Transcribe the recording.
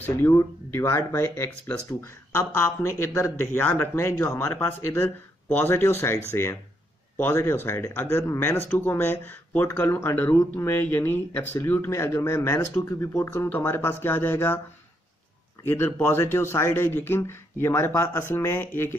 Absolute divide by x plus 2। अब आपने इधर ध्यान रखना है, जो हमारे पास इधर पॉजिटिव साइड से है, पॉजिटिव साइड है, अगर -2 को मैं पुट कर लूँ अंडर रूट में यानी एब्सोल्यूट में, अगर मैं -2 की भी पुट करूँ तो हमारे पास क्या आ जाएगा, इधर पॉजिटिव साइड है, लेकिन ये हमारे पास असल में एक।